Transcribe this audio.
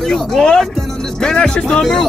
You won? Man, that's just number